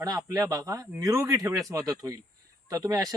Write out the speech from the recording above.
आणि आपल्या बागा निरोगी ठेवण्यास मदत होईल. तर तुम्ही अशा.